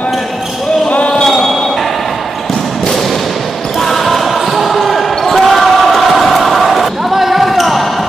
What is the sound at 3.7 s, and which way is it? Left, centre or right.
Basketball bounce, centre.